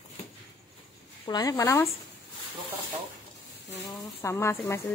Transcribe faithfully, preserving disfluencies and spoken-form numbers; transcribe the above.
Pulangnya kemana, Mas? Purwokerto. Oh, sama sih Mas.